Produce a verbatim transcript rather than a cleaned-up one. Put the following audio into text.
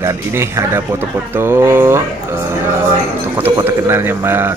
Dan ini ada foto-foto eh, tokoh-tokoh terkenalnya.